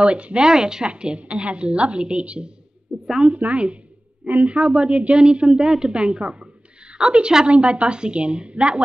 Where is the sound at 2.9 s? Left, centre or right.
Centre.